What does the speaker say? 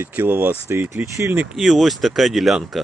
КВт стоїть лічильник, і ось така ділянка.